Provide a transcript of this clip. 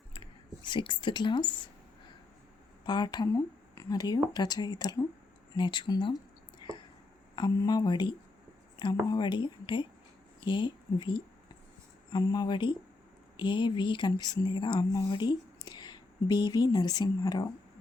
Sixth class పాఠము మరియు రచయితలు నేర్చుకుందాం. అమ్మఒడి. అమ్మఒడి అంటే ఏవి అమ్మఒడి, ఏవి కనిపిస్తుంది కదా, అమ్మఒడి బివి నరసింహారావు.